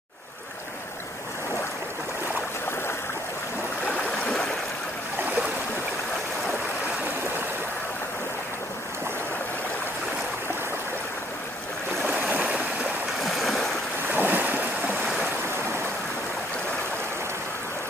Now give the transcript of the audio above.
(no speech)